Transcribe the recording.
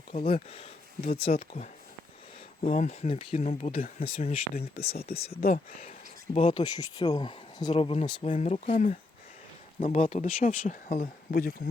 Але двадцятку вам необхідно буде на сьогоднішній день вписатися. Да, багато що з цього зроблено своїми руками, набагато дешевше, але в будь-якому.